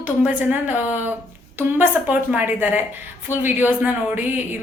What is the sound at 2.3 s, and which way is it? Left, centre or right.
A woman's voice, right.